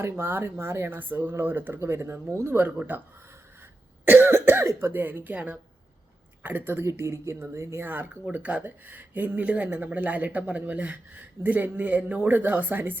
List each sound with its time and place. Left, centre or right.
0.0 s speech: right
2.6 s speech: right
4.0 s a woman's voice: right
7.9 s speech: right